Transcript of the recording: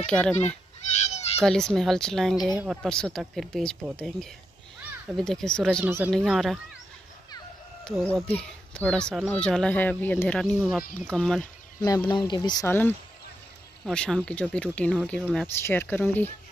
क्यारे में कल इसमें हल चलाएंगे और परसों तक फिर बीज बो देंगे। अभी देखें सूरज नज़र नहीं आ रहा, तो अभी थोड़ा सा ना उजाला है, अभी अंधेरा नहीं हुआ मुकम्मल। मैं बनाऊंगी अभी सालन और शाम की जो भी रूटीन होगी वो मैं आपसे शेयर करूंगी।